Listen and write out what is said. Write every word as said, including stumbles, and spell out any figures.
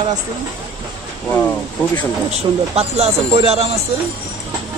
আছে। ওয়াও, খুবই সুন্দর, খুব সুন্দর, পাতলা আছে, পরে আরাম আছে।